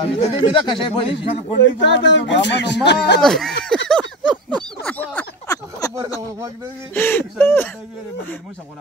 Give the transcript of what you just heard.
دې مې دا کشای بولي. ما خبر دا غوږ نه دی.